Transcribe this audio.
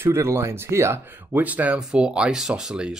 Two little lines here, which stand for isosceles.